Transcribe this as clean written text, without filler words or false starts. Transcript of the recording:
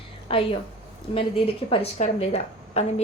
అయ్యో, మరి దీనికి పరిష్కారం లేదా అని.